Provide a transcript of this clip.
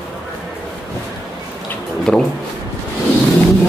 Drone.